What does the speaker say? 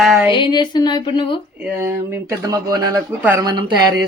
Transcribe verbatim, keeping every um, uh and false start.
ఏం చేస్తున్నావు ఇప్పుడు నువ్వు? ఆ, మేము పెద్దమ్మ బోనాలకు పరమాన్నం తయారు.